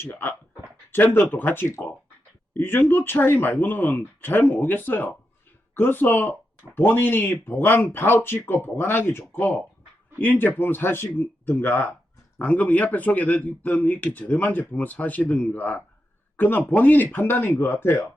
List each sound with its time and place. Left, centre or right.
0.0 s speech: left